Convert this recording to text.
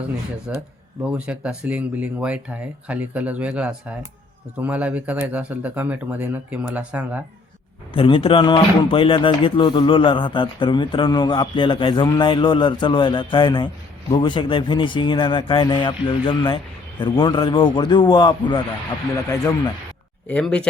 निशाचं बघू शकता, sling billing white आहे, खाली कलर वेगळाच आहे. तर तुम्हाला बी करायचं असेल तर कमेंटमध्ये नक्की मला सांगा. तर मित्रांनो, आपण पहिल्यांदाच घेतलो होतो लोलर हातात. तर मित्रांनो, आपल्याला काय जमणार लोलर चालवायला, काय नाही. बघू शकता, फिनिशिंग येणार काय नाही, आपल्याला जमणार. तर गोंडराज भाऊकडे देऊ बुवा आपण आता, आपल्याला काय जमणार. MB.